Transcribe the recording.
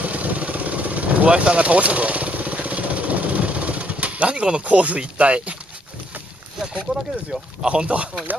小林さんが倒したぞ。何このコース一体。いや、ここだけですよ。あ、本当。うん。